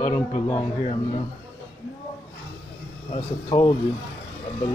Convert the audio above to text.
I don't belong here, man. As I told you, I belong.